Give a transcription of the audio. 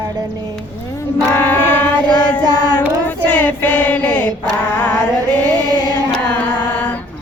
મારે જાવું છે પેલે પાર રે હા.